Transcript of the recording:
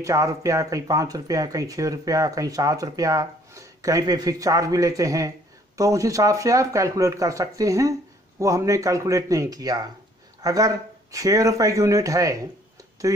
4 रुपया, कहीं 5 रुपया, कहीं 6 रुपया, कहीं 7 रुपया, कहीं पे फिक्स चार्ज भी लेते हैं, तो उस हिसाब से आप कैलकुलेट कर सकते हैं। वो हमने कैलकुलेट नहीं किया। अगर 6 रुपये यूनिट है तो।